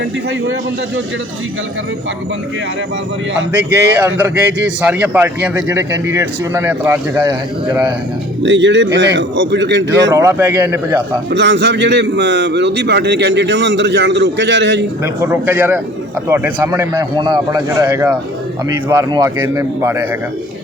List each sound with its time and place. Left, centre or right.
3.7 s a man's voice: centre
8.4 s a man's voice: right
10.1 s a man's voice: centre
11.3 s a man's voice: right
15.0 s a man's voice: centre